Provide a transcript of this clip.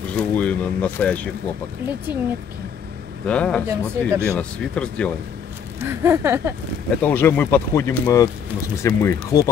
Вживую на настоящий хлопок. Плети нитки. Да, будем смотри, Лена, свитер сделаем. Это уже мы подходим, ну, в смысле мы, хлопок.